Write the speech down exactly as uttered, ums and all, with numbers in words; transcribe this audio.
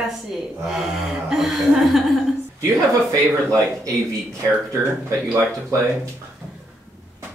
しい。 Ah, okay. Do you have a favorite, like, A V character that you like to play?